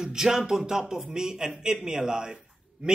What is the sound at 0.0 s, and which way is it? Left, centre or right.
A man's voice, centre.